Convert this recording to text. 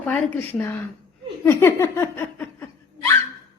பாரு கிருஷ்ணா.